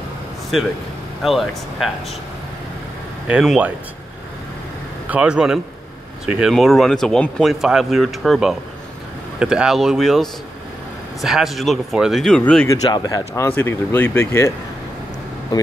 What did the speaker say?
Civic LX hatch in white. Car's running, so you hear the motor running. It's a 1.5 liter turbo. Got the alloy wheels. It's a hatch that you're looking for. They do a really good job, the hatch. Honestly, I think it's a really big hit. Let me